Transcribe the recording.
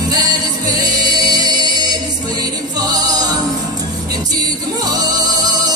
That his baby's waiting for him to come home.